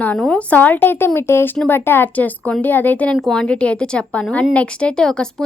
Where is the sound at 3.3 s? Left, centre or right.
Centre.